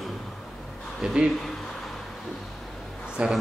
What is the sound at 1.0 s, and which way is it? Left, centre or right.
Speech, centre.